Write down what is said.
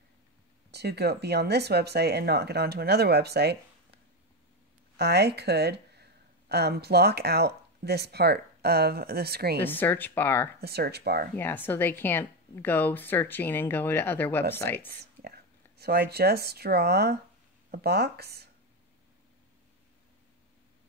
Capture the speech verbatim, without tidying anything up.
to go be on this website and not get onto another website, I could um, block out this part of the screen. The search bar. The search bar. Yeah, so they can't go searching and go to other websites. Websites. Yeah. So I just draw a box.